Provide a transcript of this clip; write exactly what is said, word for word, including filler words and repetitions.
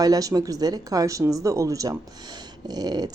Paylaşmak üzere karşınızda olacağım. E,